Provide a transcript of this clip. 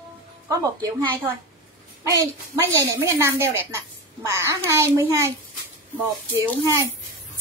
Có 1,2 triệu thôi. Mấy dây này mấy anh nam đeo đẹp nè. Mã 22, 1,2 triệu.